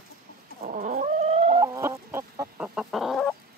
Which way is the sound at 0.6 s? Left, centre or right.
Right.